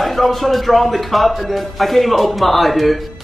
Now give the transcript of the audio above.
Dude, I was trying to draw on the cup and then I can't even open my eye, dude.